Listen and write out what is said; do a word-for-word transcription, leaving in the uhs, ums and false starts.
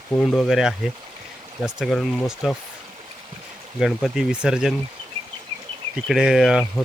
कोंड वगैरे आहे. जास्त करून मोस्ट ऑफ गणपती विसर्जन तिकडे अ, होत.